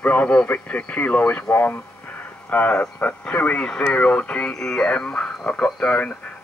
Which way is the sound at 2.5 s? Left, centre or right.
Left.